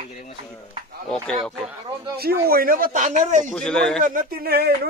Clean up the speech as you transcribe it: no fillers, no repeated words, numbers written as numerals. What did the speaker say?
Okay, okay. ꯁꯤ ꯑꯣꯏꯅꯕ ꯇꯥꯟꯅꯔꯛꯏꯁꯦ ꯅꯣꯏꯒ ꯅꯠꯇꯦꯅꯦ꯫